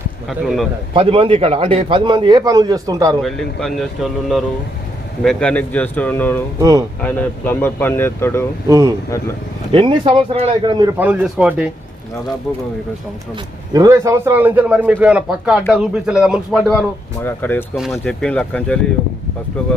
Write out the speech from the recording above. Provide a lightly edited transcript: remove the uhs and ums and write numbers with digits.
అట్లా ఉన్నారు. 10 మంది ఇక్కడ. అంటే 10 మంది ఏ పనులు చేస్తుంటారు? వెల్డింగ్ పని చేసే వాళ్ళు ఉన్నారు, మెకానిక్ చేస్తూ ఉన్నారు, ఆయన ప్లంబర్ పని చేస్తాడు. అట్లా. ఎన్ని సంవత్సరాలు ఇక్కడ మీరు పనులు చేసుకోబట్టి? దాదాపు ఒక 20 సంవత్సరాలు. 20 సంవత్సరాల నుంచి. మరి మీకు ఏమైనా పక్కా అడ్డా చూపించలేదా మున్సిపాలిటీ వాళ్ళు? మాకు అక్కడ వేసుకోమని చెప్పి అక్కడి నుంచి ఫస్ట్.